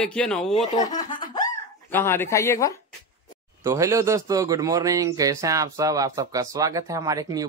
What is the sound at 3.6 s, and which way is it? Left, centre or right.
Speech, centre.